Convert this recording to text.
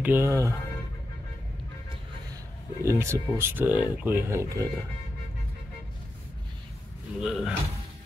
क्या इनसे पूछते हैं कोई है क्या।